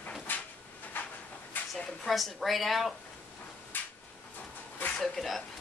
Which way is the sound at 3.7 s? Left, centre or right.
Left.